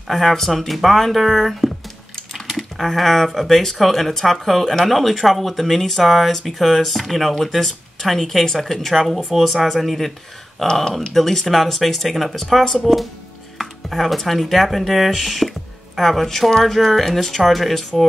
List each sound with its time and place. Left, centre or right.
0.1 s speech: centre
2.4 s a sound: centre
3.3 s speech: centre
10.7 s speech: left
11.1 s speech: centre